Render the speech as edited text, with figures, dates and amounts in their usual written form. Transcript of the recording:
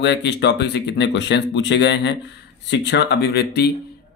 गए, किस टॉपिक से कितने क्वेश्चंस पूछे गए हैं। शिक्षण अभिवृत्ति।